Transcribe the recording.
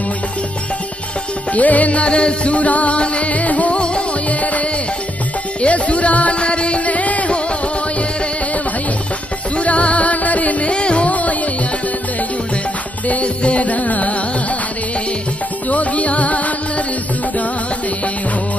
ये नर सुराने हो ये रे, ये सुरा नर ने हो ये रे भाई, सुरा नर ने हो ये अणद युण देश रे, जोगिया नर सुरा ने हो।